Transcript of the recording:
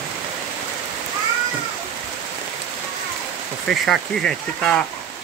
Vou fechar aqui, gente, que tá.